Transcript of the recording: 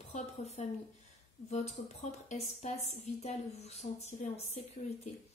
Propre famille, votre propre espace vital où vous vous sentirez en sécurité.